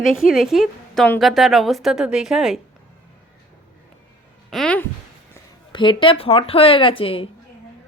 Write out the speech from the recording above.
দেখি দেখি টঙ্কাটার অবস্থা তো দেখাই। ফেটে ফট হয়ে গেছে।